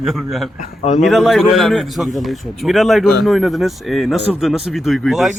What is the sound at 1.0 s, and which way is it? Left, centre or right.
A man's voice, centre.